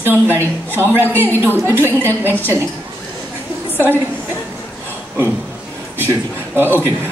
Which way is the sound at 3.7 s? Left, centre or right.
Right.